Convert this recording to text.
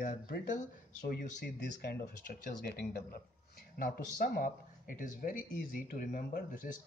Are brittle, so you see these kind of structures getting developed. Now to sum up, it is very easy to remember. This is